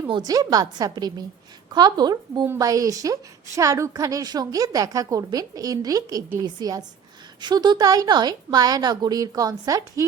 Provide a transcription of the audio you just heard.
মজে বাদশা প্রেমী। খবর, মুম্বাইয়ে এসে শাহরুখ খানের সঙ্গে দেখা করবেন এনরিক ইগলেসিয়াস। শুধু তাই নয়, মায়ানগরীর কনসার্ট।